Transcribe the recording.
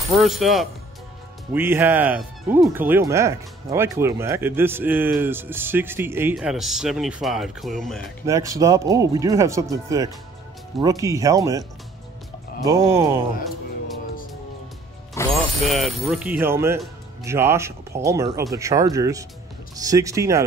First up, we have, ooh, Khalil Mack. I like Khalil Mack. This is 68 out of 75, Khalil Mack. Next up, oh, we do have something thick. Rookie helmet. Boom. That's what it was. Not bad. Rookie helmet, Josh Palmer of the Chargers. 16 out